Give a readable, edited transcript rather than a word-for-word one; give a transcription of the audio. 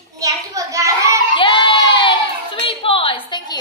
Yay! 3 points. Thank you.